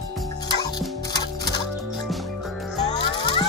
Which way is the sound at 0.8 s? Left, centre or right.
Centre.